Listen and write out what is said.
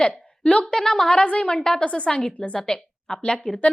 लोक त्यांना महाराजही म्हणतात असं सांगितलं जाते. आपल्या कीर्तन.